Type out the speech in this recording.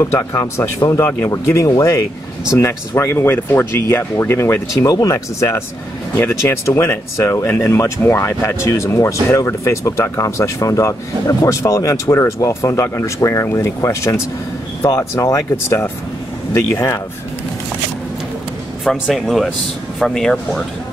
facebook.com/phonedog. You know, we're giving away some Nexus. We're not giving away the 4G yet, but we're giving away the T-Mobile Nexus S. You have the chance to win it. So, and much more, iPad 2s and more. So head over to facebook.com/phonedog. And of course, follow me on Twitter as well, phonedog_Aaron, with any questions, thoughts, and all that good stuff that you have. From St. Louis, from the airport.